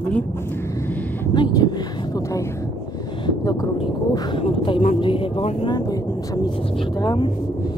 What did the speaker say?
No idziemy tutaj do królików. No tutaj mam dwie wolne, bo jedną samicę sprzedałam.